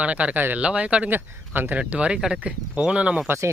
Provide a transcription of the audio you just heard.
கணக்காக இருக்கா? இதெல்லாம் வயக்காடுங்க. அந்த நெட்டு வரை கிடக்கு. போனால் நம்ம பசங்க.